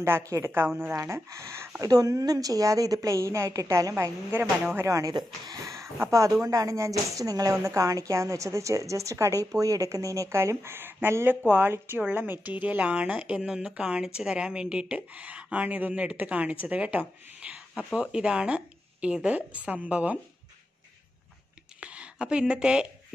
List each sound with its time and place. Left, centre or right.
0.4 s speech: right
0.9 s a woman's voice: right
1.8 s a woman's voice: right
4.3 s speech: right
4.8 s a woman's voice: right; by 17.0 s centre
17.4 s a sound: centre
17.9 s speech: centre
21.7 s a sound: centre